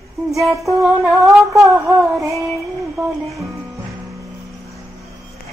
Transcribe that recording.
যাতনা কাহারে বলে।